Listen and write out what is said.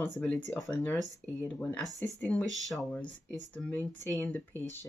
Responsibility of a nurse aide when assisting with showers is to maintain the patient.